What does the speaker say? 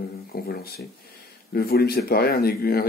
qu'on veut lancer. Le volume séparé, un